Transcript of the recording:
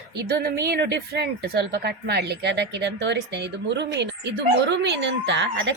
ಇದೊಂದು ಮೀನು ಡಿಫ್ರೆಂಟ್ ಸ್ವಲ್ಪ ಕಟ್ ಮಾಡ್ಲಿಕ್ಕೆ, ಅದಕ್ಕೆ ಇದನ್ನು ತೋರಿಸ್ತೇನೆ. ಇದು ಮುರು ಮೀನು, ಇದು ಮುರು ಮೀನು ಅಂತ ಅದಕ್ಕೆ.